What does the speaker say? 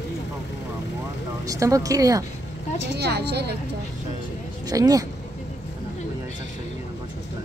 Chúng ta bao kia đi à? Sao nhỉ?